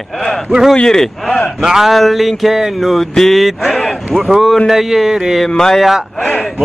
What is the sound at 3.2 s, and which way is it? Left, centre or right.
Mantra, centre.